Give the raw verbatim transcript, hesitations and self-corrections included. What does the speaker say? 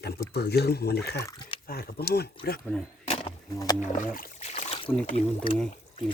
ดำเปื่อยๆเยอะหัวเลยค่ะฟ้ากับบ่ฮ้อนเด้อ คนไหน งอเงาแล้ว คุณนี่ตีนมันตัวไงตีน